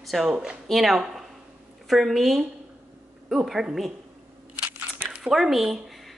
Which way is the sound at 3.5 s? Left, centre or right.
Centre.